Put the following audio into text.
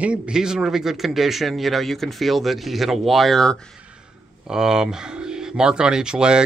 He's in really good condition. You know, you can feel that he hit a wire, mark on each leg.